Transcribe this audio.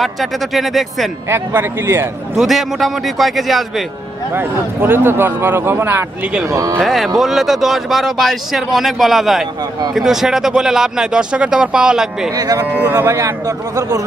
বাচ্চাটা তো টেনে দেখছেন, একবারে ক্লিয়ার। দুধে মোটামুটি কয় কেজি আসবে? ভাই দুধ তো 10-12 পাবো না, 8 লিগেল পাবো। হ্যাঁ, বললে তো 10 12 22 অনেক বলা যায়, কিন্তু সেটা তো বলে লাভ নাই, দর্শকের তো আবার পাওয়া লাগবে। পুরোনো ভাই 8-10 বছর গরু।